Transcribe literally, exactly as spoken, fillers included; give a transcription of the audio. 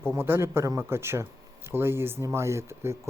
По моделі перемикача, коли її знімаєте,